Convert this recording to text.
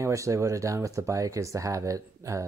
I wish they would have done with the bike is to have it